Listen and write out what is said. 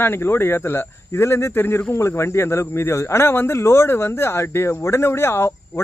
அன்றைக்கி லோடு ஏற்றலை. இதுலேருந்தே தெரிஞ்சிருக்கும் உங்களுக்கு வண்டி அந்த அளவுக்கு மீதி ஆகுது. ஆனால் வந்து லோடு வந்து உடனே.